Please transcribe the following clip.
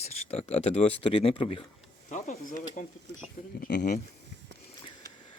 Так, а ти дивився, то рідний пробіг? Та, зараз ком підключиш, перевіриш. Угу.